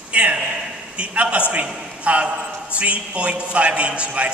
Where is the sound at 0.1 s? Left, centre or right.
Right.